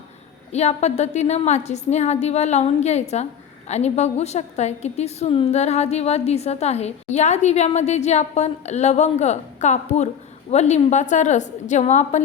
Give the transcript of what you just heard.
या पद्धतीनं माचीसने हा दिवा लावून घ्यायचा आणि बघू शकताय किती सुंदर हा दिवा दिसत आहे. या दिव्यामध्ये जे आपण लवंग, कापूर व लिंबाचा रस जेव्हा आपण